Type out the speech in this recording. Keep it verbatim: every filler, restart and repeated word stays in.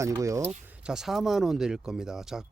아니고요. 자, 사만 원 드릴 겁니다. 자,